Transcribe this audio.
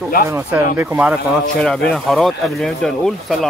أهلا وسهلا بكم على قناة شارع بين الحارات. قبل ما نبدا نقول صلى.